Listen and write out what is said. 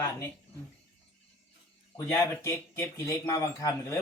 านนี้ คุณยายไปเก็บขี้เหล็กมาบางคำก็เลย